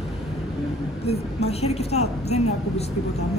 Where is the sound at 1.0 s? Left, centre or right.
Left.